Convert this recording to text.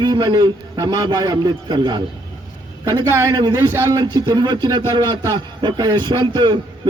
రమాబాయి అంబేద్కర్ గారు. కనుక ఆయన విదేశాల నుంచి తిరిగి వచ్చిన తర్వాత ఒక యశ్వంత్.